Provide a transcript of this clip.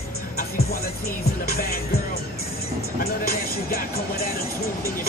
I see qualities in a bad girl. I know that ass you got come with attitude and your.